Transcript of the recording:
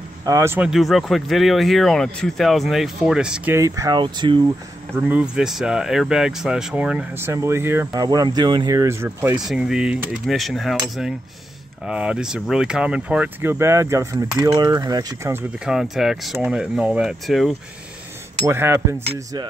I just want to do a real quick video here on a 2008 Ford Escape, how to remove this airbag slash horn assembly here. What I'm doing here is replacing the ignition housing. This is a really common part to go bad. Got it from a dealer. It actually comes with the contacts on it and all that too. What happens is